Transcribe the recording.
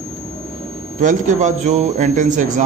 12th के बाद जो एंट्रेंस एग्ज़ाम।